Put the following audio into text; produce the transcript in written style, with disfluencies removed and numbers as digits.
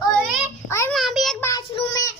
ओए ओए वहाँ भी एक बाथरूम है।